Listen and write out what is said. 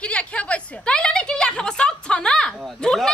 क्रिया खेबै से। कैला नहीं क्रिया खेबै, शौक छ ना, झूठ।